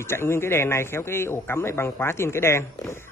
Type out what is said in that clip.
Chạy nguyên cái đèn này khéo cái ổ cắm này bằng quá tiền cái đèn.